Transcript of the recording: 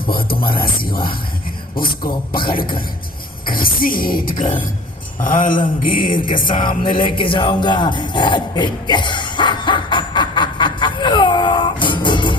वह तुम्हारा सिवा है, उसको पकड़कर घसीट कर आलमगीर के सामने लेके जाऊंगा।